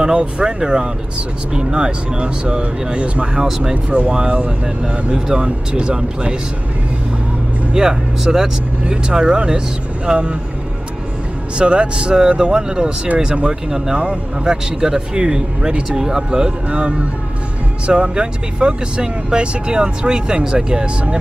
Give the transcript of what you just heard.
An old friend around. It's been nice, you know. So, you know, he was my housemate for a while and then moved on to his own place. And yeah, so that's who Tyrone is. So that's the one little series I'm working on now. I've actually got a few ready to upload. So I'm going to be focusing basically on three things, I guess. I'm going